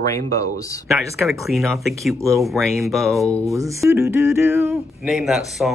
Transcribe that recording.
Rainbows. Now I just gotta clean off the cute little rainbows. Do do do do. Name that song.